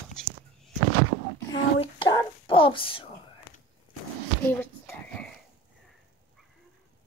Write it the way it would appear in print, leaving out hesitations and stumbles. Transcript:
And we got a Bulbasaur. Favorite starter.